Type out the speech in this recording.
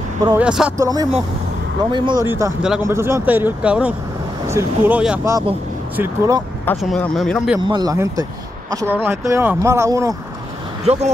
Pero ya exacto, lo mismo. Lo mismo de ahorita, de la conversación anterior, cabrón. Circuló ya, papo. Circuló. Acho, me miran bien mal la gente. Acho, cabrón, la gente mira más mal a uno. Yo como